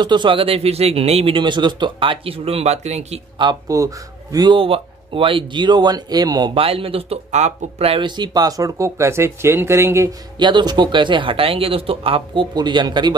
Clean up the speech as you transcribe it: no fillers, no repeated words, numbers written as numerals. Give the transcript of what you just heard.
दोस्तों स्वागत है फिर से एक नई वीडियो में। दोस्तों आज की इस वीडियो में बात करें कि आप Vivo Y01a mobile में दोस्तों आप प्राइवेसी पासवर्ड को कैसे चेंज करेंगे या दोस्तों उसको कैसे हटाएंगे, दोस्तों आपको पूरी जानकारी।